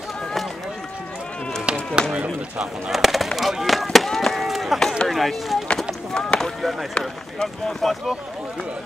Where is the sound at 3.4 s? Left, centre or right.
Centre.